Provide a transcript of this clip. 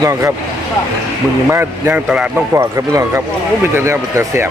น้องครับ มื้อนี้มาย่างตลาดหนองพอกครับพี่น้องครับโอ้เป็นแต่แนวเป็นแต่แซ่บ